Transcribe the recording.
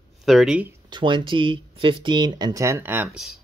30, 20, 15, and 10 amps.